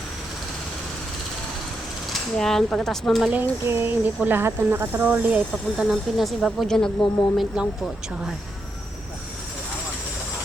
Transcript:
Yan, pagkatapos mamalengke, hindi po lahat ng nakatrolley ay papunta ng Pinas. Iba po dyan nagmo-moment lang po. Char.